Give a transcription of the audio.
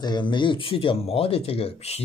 这个没有去掉毛的这个皮。